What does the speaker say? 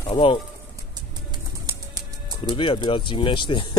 Ama kurudu ya, biraz cinleşti.